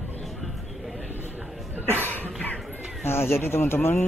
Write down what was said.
Nah, jadi teman-teman,